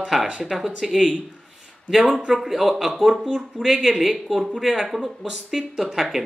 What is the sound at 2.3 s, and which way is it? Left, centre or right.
Speech, centre.